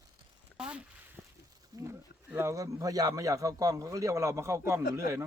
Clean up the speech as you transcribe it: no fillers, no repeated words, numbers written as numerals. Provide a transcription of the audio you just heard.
เราก็พยายามไม่อยากเข้ากล้องเขาก็เรียกว่าเรามาเข้ากล้องอยู่เรื่อยเนาะ